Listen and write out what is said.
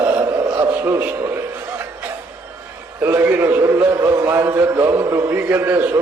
আর আফসোস করে। এর লাগি রাসূলুল্লাহ ফরমান যে দম ডুবি গেলে।